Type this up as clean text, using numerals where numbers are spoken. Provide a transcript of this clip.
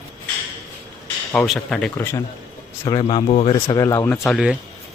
पाहू शकता डेकोरेशन, सगळे बांबू वगैरे सगळे लावणं चालू आहे.